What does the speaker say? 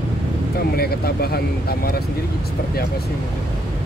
Kak, melihat ketabahan Tamara sendiri seperti apa sih mungkin?